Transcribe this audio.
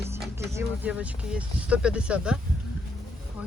Кизил у девочки есть. 150, да?